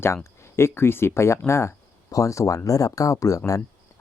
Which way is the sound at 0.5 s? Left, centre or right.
Left.